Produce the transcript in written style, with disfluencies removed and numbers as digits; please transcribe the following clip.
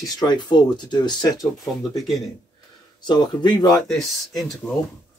Straightforward to do a setup from the beginning. So I could rewrite this integral.